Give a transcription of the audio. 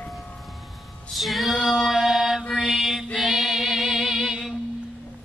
To everything.